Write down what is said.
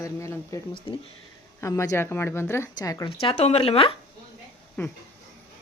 ಅದ್ರ ಮೇಲೆ ಒಂದು ಪ್ಲೇಟ್ ಮುಚ್ತೀನಿ. ಅಮ್ಮ ಜಳಕ ಮಾಡಿ ಬಂದ್ರೆ ಚಾಯ್ ಕೊಡ. ಚಾ ತೊಗೊಂಬರ್ಲಮ್ಮ? ಹ್ಞೂ.